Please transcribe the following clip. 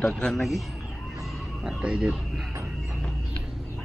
Daghan lagi. Atay jud.